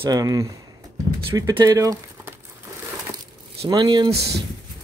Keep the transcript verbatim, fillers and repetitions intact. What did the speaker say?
Some sweet potato, some onions.